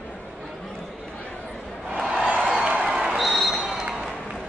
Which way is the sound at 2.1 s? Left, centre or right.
Right.